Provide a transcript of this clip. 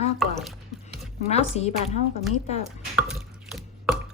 ากกว่า บักนาวสีบ้านเฮาก็มีแต่